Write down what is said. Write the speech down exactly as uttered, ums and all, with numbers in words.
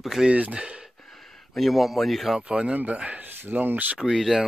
Typically, when you want one, you can't find them, but it's a long scree down.